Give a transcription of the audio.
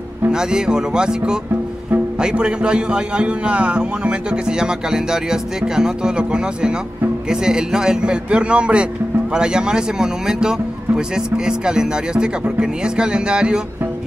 Nadie, o lo básico. Ahí, por ejemplo, hay un monumento que se llama Calendario Azteca, ¿no? Todos lo conocen, ¿no? Que es el peor nombre para llamar ese monumento, pues es Calendario Azteca, porque ni es calendario.